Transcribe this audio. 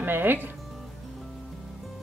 Nutmeg.